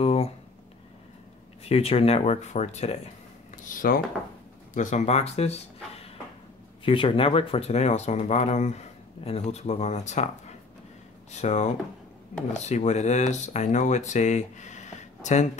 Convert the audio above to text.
Future Network for today. So let's unbox this. Future Network for today, also on the bottom, and the HooToo logo on the top. So let's see what it is. I know it's a 10,000.